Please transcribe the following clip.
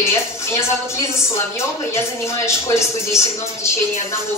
Привет, меня зовут Лиза Соловьева, я занимаюсь в школе-студии «Сигнум» в течение одного